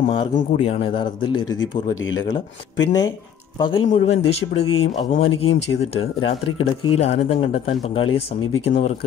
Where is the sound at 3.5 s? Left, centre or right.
Centre.